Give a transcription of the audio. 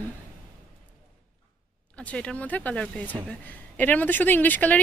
আচ্ছা, এটার মধ্যে কালার পেয়ে যাবে। এটার মধ্যে শুধু ইংলিশ কালারই।